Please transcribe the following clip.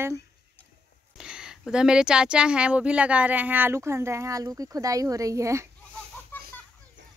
उधर मेरे चाचा हैं, वो भी लगा रहे हैं, आलू खन रहे हैं, आलू की खुदाई हो रही है।